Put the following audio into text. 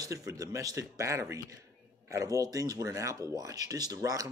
For domestic battery, out of all things, with an Apple Watch. This is the Rock and